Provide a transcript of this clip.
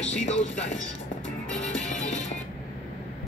See those dice.